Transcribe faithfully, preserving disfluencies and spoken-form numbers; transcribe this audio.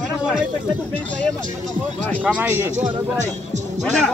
Calma aí. Agora, agora.